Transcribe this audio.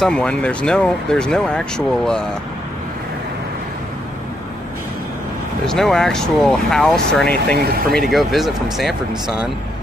Someone, there's no actual house or anything for me to go visit from Sanford and Son.